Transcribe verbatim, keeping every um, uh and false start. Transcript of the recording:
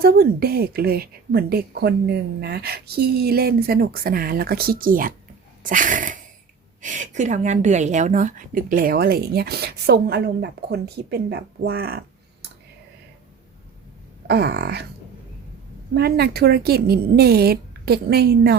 จะเหมือนเด็กเลย เหมือนเด็กคนหนึ่งนะ ขี้เล่นสนุกสนานแล้วก็ขี้เกียจจ้ะ คือทำงานเดือยแล้วเนาะดึกแล้วอะไรอย่างเงี้ย ทรงอารมณ์แบบคนที่เป็นแบบว่า อ่า มานักธุรกิจนิดเนตเก๊กในน